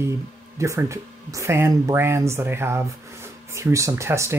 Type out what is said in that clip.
Different fan brands that I have through some testing.